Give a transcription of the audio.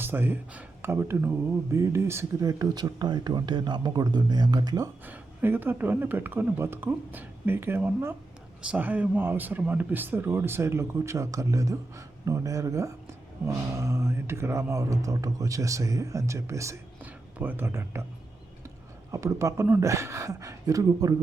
వస్తాయి. కాబట్టి నువ్వు బీడీ, సిగరెట్, చుట్ట ఇటువంటివి అమ్మకూడదు నీ అంగట్లో. మిగతాటివన్నీ పెట్టుకొని బతుకు. నీకేమన్నా సహాయము అవసరం అనిపిస్తే రోడ్డు సైడ్లో కూర్చోక్కర్లేదు, నువ్వు నేరుగా మా ఇంటికి రామవరం తోటకు వచ్చేసాయి అని చెప్పేసి పోతాడంట. అప్పుడు పక్కనుండే ఇరుగు పొరుగు.